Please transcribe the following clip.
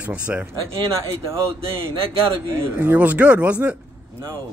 One saved. And I ate the whole thing. That gotta be it. It was good, wasn't it? No.